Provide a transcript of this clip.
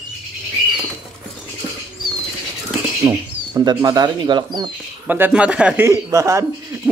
Nuh, pentet matahari ini galak banget. Pentet matahari bahan.